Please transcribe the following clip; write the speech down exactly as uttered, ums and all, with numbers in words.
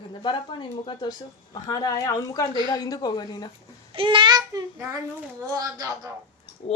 ಬರಪ್ಪ, ನಿನ್ ಮುಖ ತೋರ್ಸು ಮಹಾರಾಯ. ಅವನ ಮುಖ ಅಂತ ಇರೋ, ಹಿಂದಕ್ಕೆ ಹೋಗೋ ನೀನು. ನಾನು. ಓದೋದು.